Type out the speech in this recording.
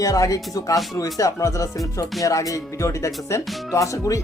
নেওয়ার আগে কিছু কাজ রয়েছে। আপনারা যারা স্ন্যাপশট নেওয়ার আগে এই ভিডিওটি দেখতেছেন, তো আশা করি।